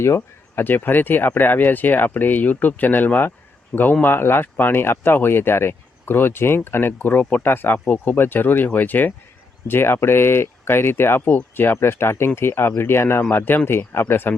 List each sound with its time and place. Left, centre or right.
0.2 s speech: left